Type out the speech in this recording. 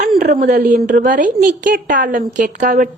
அன்று முதல் இன்று வரை நீ கேட்டாலும் கேட்காவிட்டாலும்.